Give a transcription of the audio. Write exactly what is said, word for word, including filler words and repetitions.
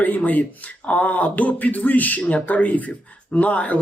Мої, а, до підвищення тарифів на